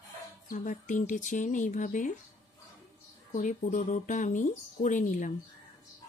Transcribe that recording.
আবার তিনটে চেন এইভাবে করে পুরো রোটা আমি করে নিলাম।